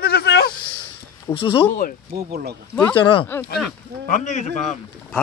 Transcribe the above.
드셨어요? 옥수수? 뭘? 먹어보려고. 너 있잖아. 아니, 밤 얘기죠, 밤.